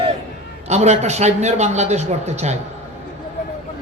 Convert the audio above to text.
আমরা একটা সাম্যের বাংলাদেশ গড়তে চাই।